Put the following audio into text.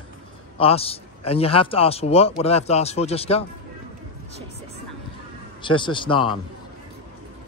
Ask, and you have to ask for what? What do they have to ask for, Jessica? Cheese naan. Cheese naan.